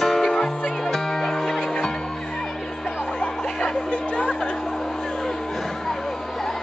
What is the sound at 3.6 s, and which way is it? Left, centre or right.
Music, left.